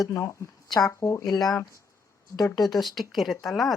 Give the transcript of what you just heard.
ಚಾಕು ಇಲ್ಲ ದೊಡ್ಡದು ಸ್ಟಿಕ್ ಇರುತ್ತಲ್ಲ.